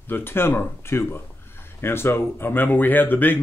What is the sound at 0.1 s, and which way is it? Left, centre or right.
Speech, left.